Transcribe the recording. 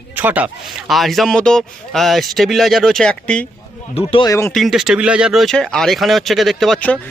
6টা। আর হিসাব মতো স্টেবিলাইজার রয়েছে একটি, দুটো এবং তিনটে স্টেবিলাইজার রয়েছে। আর এখানে হচ্ছে কি দেখতে পাচ্ছ।